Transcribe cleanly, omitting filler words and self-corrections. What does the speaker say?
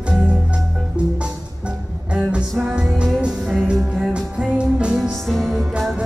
Every smile you fake, every pain you stick.